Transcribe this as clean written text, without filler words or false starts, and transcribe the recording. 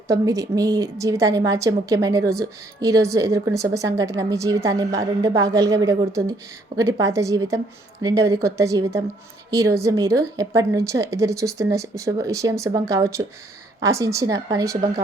9 మీ జీవితాన్ని మార్చే ముఖ్యమైన రోజు. ఈరోజు ఎదుర్కొన్న శుభ సంఘటన మీ జీవితాన్ని రెండు భాగాలుగా విడగొడుతుంది. ఒకటి పాత జీవితం, రెండవది కొత్త జీవితం. ఈరోజు మీరు ఎప్పటి నుంచో ఎదురు చూస్తున్న విషయం శుభం కావచ్చు. ఆశించిన పని శుభం కావచ్చు.